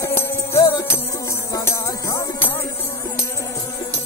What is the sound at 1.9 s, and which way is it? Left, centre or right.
Music, left.